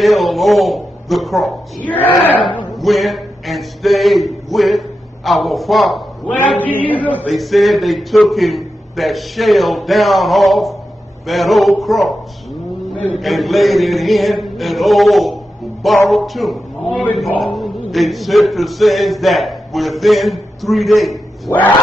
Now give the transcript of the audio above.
On the cross. Yeah. Went and stayed with our Father. Well, Jesus. They said they took him that shell down off that old cross and laid it in an old borrowed tomb. Only borrowed. The scripture says that within 3 days. Wow.